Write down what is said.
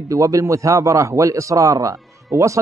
وبالمثابرة والإصرار. وصل.